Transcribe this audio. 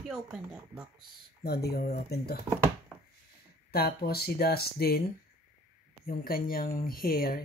You open that box. No, hindi ko open to. Tapos si Dustin, yung kanyang hair.